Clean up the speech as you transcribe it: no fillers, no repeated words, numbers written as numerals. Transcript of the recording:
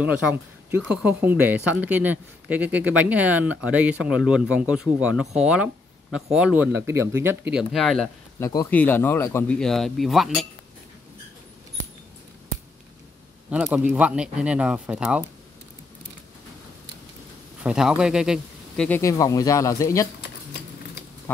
Là xong, chứ không để sẵn cái bánh ở đây xong là luồn vòng cao su vào nó khó lắm, nó khó luôn là cái điểm thứ nhất. Cái điểm thứ hai là có khi là nó lại còn bị vặn đấy, nó lại còn bị vặn đấy, thế nên là phải tháo cái vòng này ra là dễ nhất.